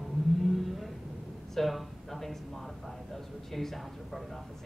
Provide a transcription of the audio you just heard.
So nothing's modified. Those were two sounds recorded off the same.